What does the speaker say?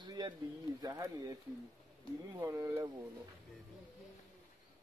Yɛ de yie sɛ ha na yɛfi no, yɛnim hɔ no level no.